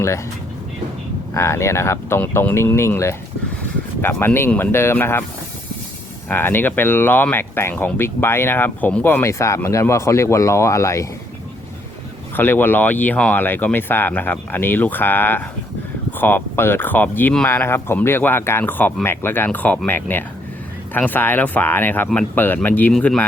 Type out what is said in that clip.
เลย เนี่ยนะครับ ตรงตรงนิ่งๆเลย กลับมานิ่งเหมือนเดิมนะครับ อันนี้ก็เป็นล้อแม็กแต่งของ Big Bike นะครับ ผมก็ไม่ทราบเหมือนกันว่าเขาเรียกว่าล้ออะไร เขาเรียกว่าล้อยี่ห้ออะไรก็ไม่ทราบนะครับ อันนี้ลูกค้าขอบเปิดขอบยิ้มมานะครับ ผมเรียกว่าอาการขอบแม็กและการขอบแม็กเนี่ย ทั้งซ้ายและขวาเนี่ยครับ มันเปิดมันยิ้มขึ้นมา